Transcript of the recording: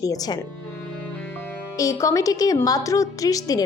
দিয়েছেন। এই কমিটিকে মাত্র 30 দিনের।